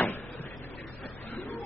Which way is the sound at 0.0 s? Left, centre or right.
Left.